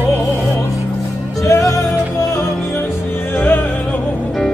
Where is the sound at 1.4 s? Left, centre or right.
Left.